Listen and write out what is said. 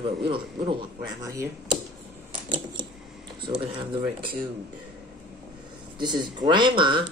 But we don't want Grandma here. So we're going to have the raccoon. This is Grandma.